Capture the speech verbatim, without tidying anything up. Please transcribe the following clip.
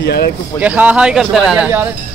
कि हाँ हाँ ही करते रहना। यार।